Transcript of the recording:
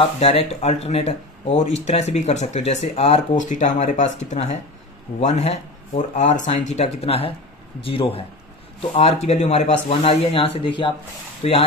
आप direct alternate और इस तरह से भी कर सकते हो, जैसे are cos theta हमारे पास कितना है, 1 है, और are sine theta कितना है, 0 है। तो आर की वैल्यू हमारे पास 1 आई है, यहाँ से देखिए आप, तो यहाँ।